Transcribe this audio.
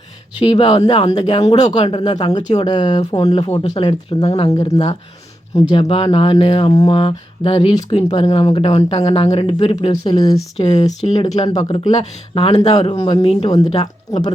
ஸ்ரீபா வந்து அந்த கேங் கூட உட்காந்துருந்தா. தங்கச்சியோட ஃபோனில் ஃபோட்டோஸ் எல்லாம் எடுத்துகிட்டு இருந்தாங்க. நான் அங்கே இருந்தா. ஜபா, நான், அம்மா, இதான் ரீல்ஸ் குயின் பாருங்கள் நம்மக்கிட்ட வந்துட்டாங்க. நாங்கள் ரெண்டு பேரும் இப்படி ஒரு ஸ்டில் எடுக்கலான்னு பார்க்குறக்குள்ள நானும் தான் ஒரு மீன்ட்டு வந்துட்டா. அப்புறம்.